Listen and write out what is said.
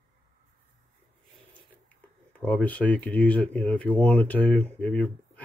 Probably so you could use it, you know, if you wanted to. Maybe your